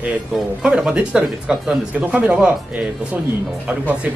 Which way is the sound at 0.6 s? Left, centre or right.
Centre.